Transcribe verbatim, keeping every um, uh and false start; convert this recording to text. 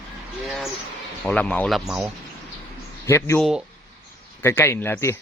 แม่น เอารับเหมารับเหมา เฮ็ดอยู่ ใกล้ๆนี่แหละติ